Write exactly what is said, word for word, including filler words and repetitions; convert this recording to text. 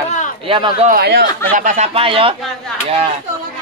Iya, monggo, ayo sapa-sapa yo. Ya.